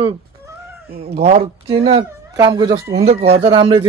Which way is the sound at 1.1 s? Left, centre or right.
Right.